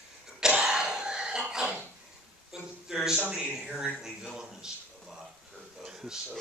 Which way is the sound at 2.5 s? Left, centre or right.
Centre.